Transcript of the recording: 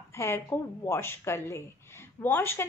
Hair को wash कर ले। वॉश करने।